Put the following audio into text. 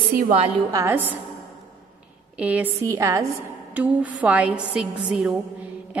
Value as ASC as 2560.